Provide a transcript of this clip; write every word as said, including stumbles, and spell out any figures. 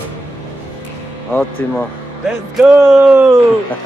Ottimo. Let's go!